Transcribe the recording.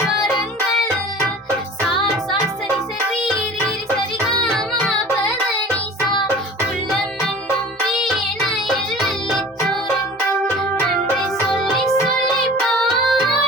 சா சா சரி சரி ரீ ரி சரி கா மா ப த நி சா. உள்ளம் என்னும் வீணையில் வெள்ளிச் சோரங்கள். நன்றி சொல்லி சொல்லி.